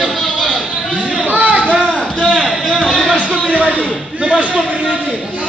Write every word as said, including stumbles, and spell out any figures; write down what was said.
Да, да, да, на башку переводи, на башку переведи.